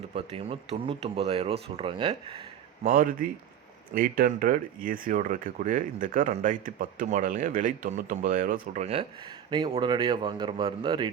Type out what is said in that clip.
பார்த்தீங்கன்னா 99,000 ரூபா சொல்கிறாங்க. மாருதி 800 ஏசியோடு இருக்கக்கூடிய இந்த கார் 2010 மாடலுங்க. விலை 99,000 ரூபா சொல்கிறாங்க. நீங்கள் உடனடியாக வாங்குற மாதிரி இருந்தால் ரேட்.